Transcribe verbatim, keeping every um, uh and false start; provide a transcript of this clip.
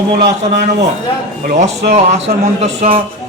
আসনায় নম। বলে অশ্ব আসন মন্ত্রস্য।